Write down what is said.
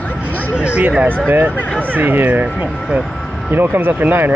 Repeat last bet. Let's see here. You know what comes after 9, right?